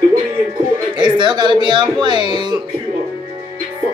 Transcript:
They still gotta be on point.